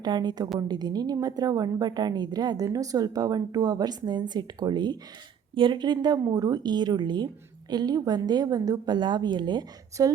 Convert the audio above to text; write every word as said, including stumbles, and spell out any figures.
ಬಟಾಣಿ ತೊಗೊಂಡಿದ್ದೀನಿ. ನಿಮ್ಮ ಹತ್ರ ಒಣ ಬಟಾಣಿ ಇದ್ದರೆ ಅದನ್ನು ಸ್ವಲ್ಪ ಒಂದು ಟೂ ಅವರ್ಸ್ ನೆನೆಸಿಟ್ಕೊಳ್ಳಿ. ಎರಡರಿಂದ ಮೂರು ಈರುಳ್ಳಿ, ಇಲ್ಲಿ ಒಂದೇ ಒಂದು ಪಲಾವ್ ಎಲೆ, ಸ್ವಲ್ಪ.